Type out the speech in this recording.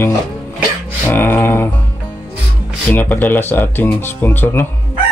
Yung pinapadala sa ating sponsor, no?